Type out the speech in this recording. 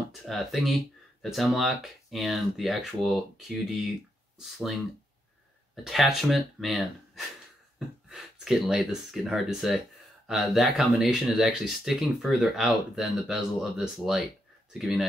Thingy that's M-LOK and the actual QD sling attachment. Man, it's getting late. This is getting hard to say. That combination is actually sticking further out than the bezel of this light, to give you an